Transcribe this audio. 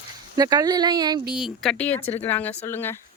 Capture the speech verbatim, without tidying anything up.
இந்த கல்லெல்லாம் ஏன் இப்படி கட்டி வச்சிருக்கிறாங்க சொல்லுங்க.